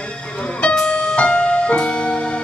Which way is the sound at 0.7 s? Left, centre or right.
Centre.